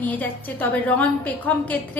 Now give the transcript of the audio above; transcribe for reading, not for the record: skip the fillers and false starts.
নিয়ে যাচ্ছে। তবে রন পেখমকে।